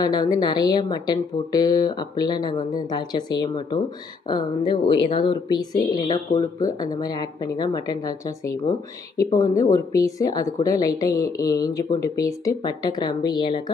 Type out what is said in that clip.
நான் வந்து நிறைய மட்டன் போட்டு அப்படிலாம் நாங்கள் வந்து தால்ச்சா செய்ய மாட்டோம். வந்து ஏதாவது ஒரு பீஸு இல்லைன்னா கொழுப்பு அந்த மாதிரி ஆட் பண்ணி தான் மட்டன் தால்ச்சா செய்வோம். இப்போ வந்து ஒரு பீஸு, அது கூட லைட்டாக இஞ்சி பூண்டு பேஸ்ட்டு, பட்டை கிராம்பு, ஏலக்காய்.